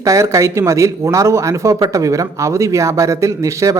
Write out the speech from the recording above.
Tyre കയറ്റുമതിയിൽ ഉണർവ് അനുഭവപ്പെട്ട വിവരം അവധി വ്യാപാരത്തിൽ നിക്ഷേപ.